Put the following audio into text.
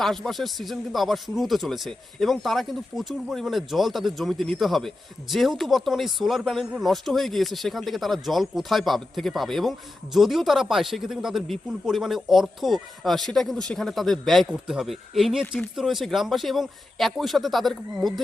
চাষবাসের সিজন কিন্তু আবার শুরু হতে চলেছে এবং তারা কিন্তু প্রচুর পরিমাণে জল তাদের জমিতে নিতে হবে। যেহেতু বর্তমানে এই সোলার প্যানেলগুলো নষ্ট হয়ে গিয়েছে, সেখান থেকে তারা জল কোথায় পাবে থেকে পাবে, এবং যদিও তারা পায় সেক্ষেত্রে কিন্তু তাদের বিপুল পরিমাণে অর্থ সেটা কিন্তু সেখানে তাদের ব্যয় করতে হবে। এই নিয়ে চিন্তিত রয়েছে গ্রামবাসী এবং একই সাথে তাদের মধ্যে।